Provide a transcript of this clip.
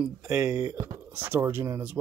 A storage unit as well.